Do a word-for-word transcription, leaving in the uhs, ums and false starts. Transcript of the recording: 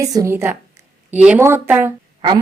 సునీత. ఏమో అత్తా.